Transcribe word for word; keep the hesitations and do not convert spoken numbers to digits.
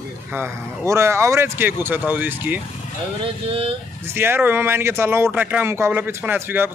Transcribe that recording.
हाँ हाँ और एवरेज के कुछ है ताऊ जी इसकी? एवरेज जिसकी यार में मान के चल रहा हूँ, ट्रैक्टर का मुकाबला पचपन एच पी का।